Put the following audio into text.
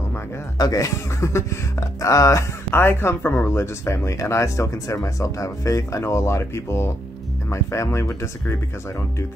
Oh my god. Okay. I come from a religious family, and I still consider myself to have a faith. I know a lot of people in my family would disagree because I don't do